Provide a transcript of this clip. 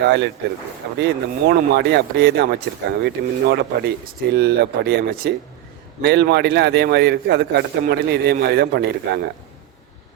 Toilet இருக்குது. அப்படியே இந்த 3 மாடியும் அப்படியே தான் அமைச்சிருக்காங்க. வீட்டு முன்னோட படி ஸ்டீலில் படி அமைச்சு மேல் மாடியிலும் அதே மாதிரி இருக்குது. அதுக்கு அடுத்த மாடியிலும் இதே மாதிரி தான் பண்ணியிருக்காங்க.